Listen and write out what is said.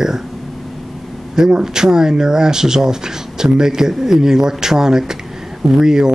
They weren't trying their asses off to make it an electronic, real.